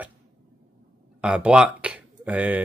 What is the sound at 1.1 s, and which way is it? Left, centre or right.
Speech, centre.